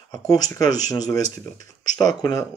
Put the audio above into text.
A ko uopšte kaže da će nas dovesti dotle? Šta ako na